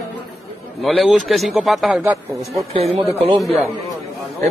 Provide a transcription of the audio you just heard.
No le busque cinco patas al gato, es porque venimos de Colombia.